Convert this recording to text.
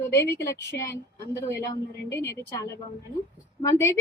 దేవి collection. అందరూ ఎలా ఉన్నారండి? నేనైతే చాలా బాగున్నాను. మన దేవి.